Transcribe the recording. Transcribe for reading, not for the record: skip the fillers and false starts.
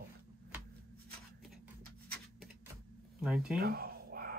19. Oh, wow.